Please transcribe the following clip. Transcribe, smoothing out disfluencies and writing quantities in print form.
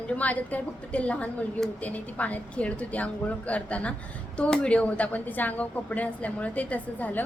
म्हणजे माझ्यात काय फक्त ते लहान मुलगी होती आणि ती पाण्यात खेळत होती आंघोळ करताना, तो व्हिडिओ होता. पण तिच्या अंगावर कपडे नसल्यामुळे ते तसं झालं.